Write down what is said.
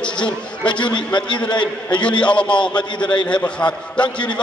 Seizoen met jullie, met iedereen en jullie allemaal met iedereen hebben gehad. Dank jullie wel.